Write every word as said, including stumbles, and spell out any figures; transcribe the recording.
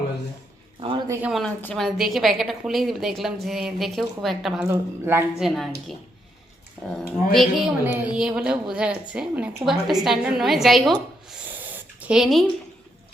লাগছে। আমারও দেখে মনে হচ্ছে, মানে দেখে প্যাকেটটা খুলেই দেখলাম যে দেখেও খুব একটা ভালো লাগছে না আর কি। দেখেই মানে ইয়ে হলেও বোঝা যাচ্ছে, মানে খুব একটা স্ট্যান্ডার্ড নয়। যাই হোক, খেয়ে নিই।